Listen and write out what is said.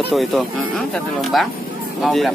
Satu itu. Satu lubang. Mau berapa?